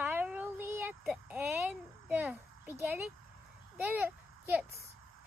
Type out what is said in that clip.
Spirally at the end, the beginning, then it gets.